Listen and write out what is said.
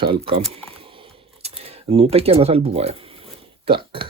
Печалька. Ну, таке, на жаль, буває. Так.